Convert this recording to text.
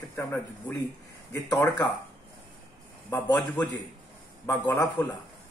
ক্ষেত্রে আমরা বলি যে তড়কা বা বজবজে বা গলা ফোলা।